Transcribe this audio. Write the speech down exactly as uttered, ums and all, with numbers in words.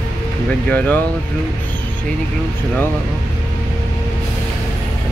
You've enjoyed all the groups, scenic routes and all that lot.